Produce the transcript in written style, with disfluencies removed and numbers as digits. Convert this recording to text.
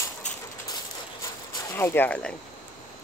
Hi, darling.